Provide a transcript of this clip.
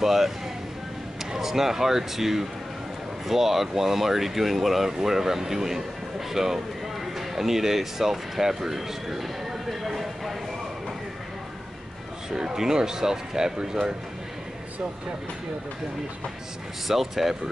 But it's not hard to vlog while I'm already doing whatever I'm doing. So I need a self-tapper screw. Sure. Do you know where self-tappers are? Self-tappers, yeah, they're down this way. Self-tapper.